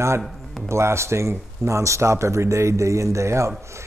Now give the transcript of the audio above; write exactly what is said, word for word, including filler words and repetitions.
Not blasting nonstop every day, day in, day out.